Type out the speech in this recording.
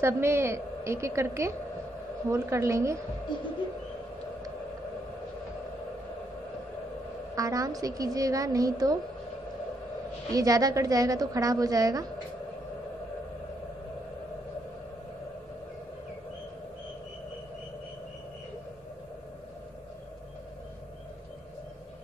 सब में एक एक करके होल कर लेंगे। आराम से कीजिएगा, नहीं तो ये ज़्यादा कट जाएगा तो ख़राब हो जाएगा।